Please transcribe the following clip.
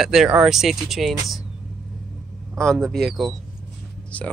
There are safety chains on the vehicle. So.